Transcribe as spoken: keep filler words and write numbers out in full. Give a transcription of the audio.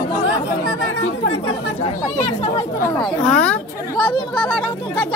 हाँ? गोविंद बाबा रहथिन तऽ।